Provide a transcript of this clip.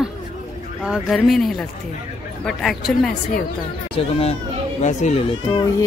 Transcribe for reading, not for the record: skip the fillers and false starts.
गर्मी नहीं लगती है, बट एक्चुअल में ऐसे ही होता है। बच्चे को मैं वैसे ही ले लेता हूँ। तो ये।